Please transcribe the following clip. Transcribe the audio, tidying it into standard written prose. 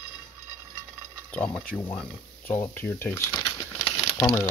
It's how much you want. It's all up to your taste. Parmesan.